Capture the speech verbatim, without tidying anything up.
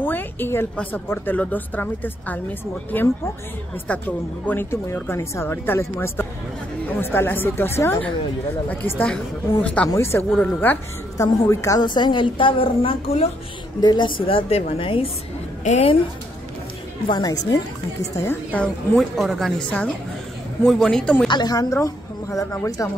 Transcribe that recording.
Y el pasaporte, los dos trámites al mismo tiempo. Está todo muy bonito y muy organizado. Ahorita les muestro cómo está la situación. Aquí está, está muy seguro el lugar. Estamos ubicados en el tabernáculo de la ciudad de Van Nuys, en Van Nuys. Miren, aquí está ya, está muy organizado, muy bonito, muy Alejandro, vamos a dar una vuelta. Vamos.